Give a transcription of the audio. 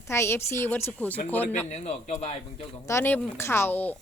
ทาย FC เบิดสุขุสุคนเนาะ มันบ่ได้เป็นหยังดอก เจ้าบายเบิ่งเจ้าก็ฮู้ ตอนนี้ข้าว